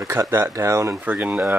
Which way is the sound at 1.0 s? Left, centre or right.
Right.